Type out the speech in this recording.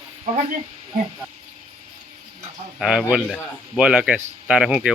હવે બોલ દે, બોલ અકેશ, તારે શું કેવું?